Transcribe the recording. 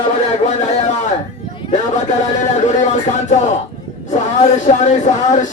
आगमन झालेला आहे. त्याबद्दल आलेल्या जोडी मालकांचं सहर्ष आणि सहर्ष.